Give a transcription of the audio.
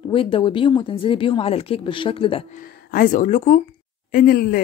وتدوبيهم وتنزلي بيهم على الكيك بالشكل ده. عايزه أقول لكم ان.